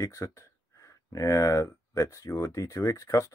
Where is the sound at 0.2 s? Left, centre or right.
Left.